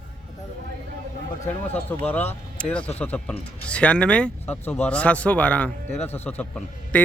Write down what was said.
Number 96 712 13656। 96 712 712 13656।